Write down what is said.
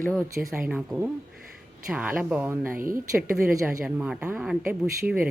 వచ్చేసాయి నాకు. చాలా బాగున్నాయి. చెట్టు విరజాజి అనమాట, అంటే బుషి.